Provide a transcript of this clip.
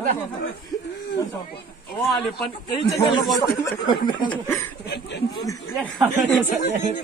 Wa le pan, kei channel.